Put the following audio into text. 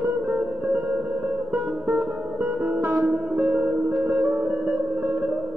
(no speech)